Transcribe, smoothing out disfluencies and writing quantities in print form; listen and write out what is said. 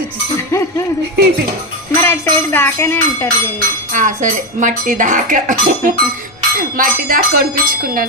మరి అటు సైడ్ దాకానే అంటారు దీన్ని. సరే, మట్టి దాకా, మట్టి దాకా కొనిపించుకున్నాను.